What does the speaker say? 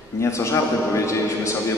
Nieco żartem powiedzieliśmy sobie.